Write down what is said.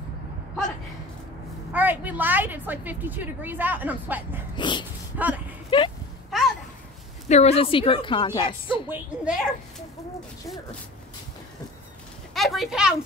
Hold on. All right, we lied. It's like 52 degrees out and I'm sweating. Hold on. Hold on. There was a secret contest. No, you don't need the extra weight in there. Sure. Every pound.